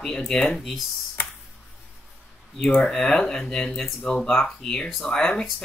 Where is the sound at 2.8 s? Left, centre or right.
Centre.